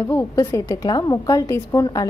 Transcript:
உப்பு சேர்த்துக்கலாம். 3/4 டீஸ்பூன்.